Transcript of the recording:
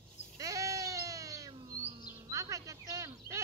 เต็ม Махайте тем,